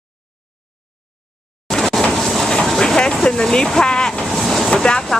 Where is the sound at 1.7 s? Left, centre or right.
Centre.